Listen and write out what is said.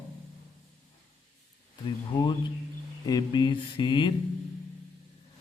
ত্ৰিভুজ ABCৰ।